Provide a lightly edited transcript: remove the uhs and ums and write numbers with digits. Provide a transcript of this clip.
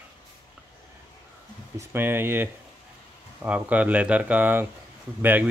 इसमें ये आपका लेदर का बैग।